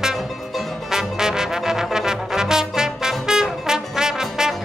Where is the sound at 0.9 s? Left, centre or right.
Centre.